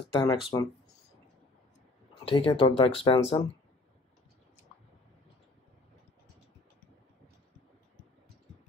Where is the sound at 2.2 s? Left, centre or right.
Left.